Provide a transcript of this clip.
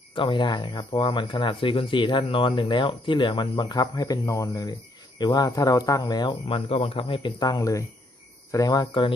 ก็ไม่ได้นะครับ เพราะว่ามันขนาด4คูณ4ถ้านอนหนึ่งแล้วที่เหลือมันบังคับให้เป็นนอนเลย หรือว่าถ้าเราตั้งแล้วมันก็บังคับให้เป็นตั้งเลย แสดงว่ากรณี